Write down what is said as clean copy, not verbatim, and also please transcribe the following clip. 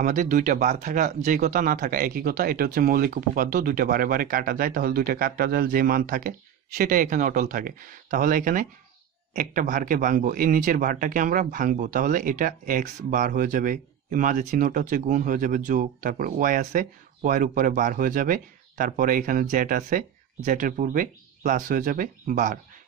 আমাদের দুইটা বার থাকা যেই কথা না থাকা একই কথা, এটা হচ্ছে মৌলিক উপপাদ্য। দুইটা বারে বারে কাটা যায়, তাহলে দুইটা কাটা যায় যে মান থাকে সেটা এখানে অটল থাকে। তাহলে এখানে একটা ভারকে ভাঙবো, এই নিচের ভারটাকে আমরা ভাঙবো, তাহলে এটা এক্স বার হয়ে যাবে, এই মাঝে চিহ্নটা হচ্ছে গুণ হয়ে যাবে যোগ, তারপর ওয়াই আছে, ওয়াইয়ের উপরে বার হয়ে যাবে, তারপরে এখানে জেড আছে, জেডের পূর্বে প্লাস হয়ে যাবে বার।